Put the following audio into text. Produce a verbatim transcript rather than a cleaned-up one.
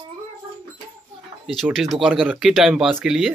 ये छोटी सी दुकान कर रखी टाइम पास के लिए।